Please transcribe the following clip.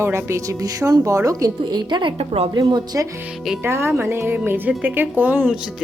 ওরা পেয়েছে, ভীষণ বড়। কিন্তু এইটার একটা প্রবলেম হচ্ছে, এটা মানে মেঝের থেকে কম উঁচুতে।